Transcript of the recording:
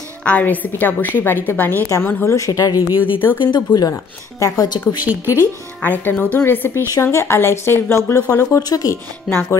আর রেসিপিটা অবশ্যই বাড়িতে বানিয়ে কেমন হলো সেটার রিভিউ দিতেও কিন্তু ভুলো না। দেখা হচ্ছে খুব শিগগিরই আর একটা নতুন রেসিপির সঙ্গে। আর লাইফস্টাইল ব্লগগুলো ফলো করছো কি না করে?